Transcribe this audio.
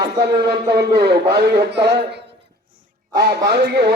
ಇರುವಂತ ಒಂದು ಬಾವಿಗೆ ಹೋಗ್ತಾಳೆ. ಆ ಬಾವಿಗೆ.